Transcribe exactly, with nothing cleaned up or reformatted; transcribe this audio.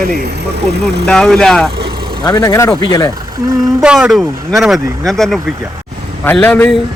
നമ്മക്കൊന്നും ഉണ്ടാവില്ല. ഞാൻ പിന്നെ എങ്ങനെയാണ് ഒപ്പിക്കല്ലേ? പാടും, ഇങ്ങനെ മതി, ഇങ്ങനെ തന്നെ ഒപ്പിക്കാം. അല്ലാന്ന്.